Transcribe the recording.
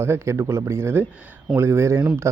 கேட்டுக்கொள்ளப்படுகிறது. உங்களுக்கு வேறு ஏனும்.